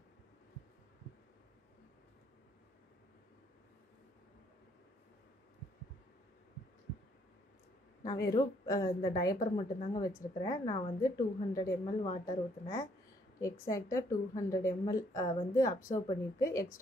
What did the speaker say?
நான் வெறும் இந்த டயப்பர் மட்டும்தாங்க வச்சுருக்கிறேன். நான் வந்து 200 ml water ஊற்றினேன். எக்ஸாக்டாக 200 ml வந்து அப்சர்வ் பண்ணியிருக்கு.